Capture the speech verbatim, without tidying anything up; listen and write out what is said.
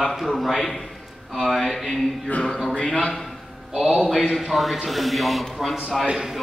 Left or right uh, in your arena. All laser targets are gonna be on the front side of the building.